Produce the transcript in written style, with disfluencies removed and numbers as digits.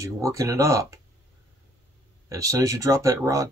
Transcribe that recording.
You're working it up. As soon as you drop that rod